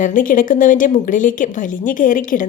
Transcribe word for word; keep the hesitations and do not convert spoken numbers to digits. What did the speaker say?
കിടക്കുന്നവന്റെ മുകളിലേക്ക് വലിഞ്ഞു കയറി കിടന്നു.